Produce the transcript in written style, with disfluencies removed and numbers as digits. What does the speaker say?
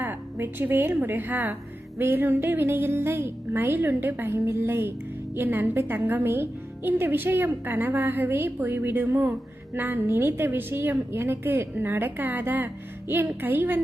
வெற்றிவேல் முருகா, வேலுண்டு வினையில்லை, மயிலுண்டு பயமில்லை. என் அன்பு தங்கமே, இந்த விஷயம் கனவாகவே போய்விடுமோ? நான் நினைத்த விஷயம் எனக்கு நடக்காதா? என் கை.